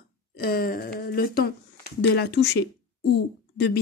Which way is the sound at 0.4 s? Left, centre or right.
Left.